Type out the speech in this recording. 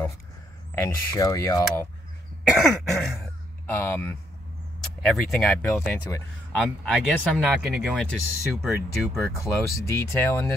And show y'all everything I built into it. I guess I'm not going to go into super duper close detail in this.